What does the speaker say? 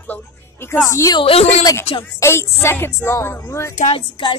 Upload because it was only like 8 seconds long. Guys.